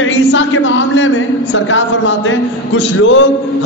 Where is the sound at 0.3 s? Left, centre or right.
Left.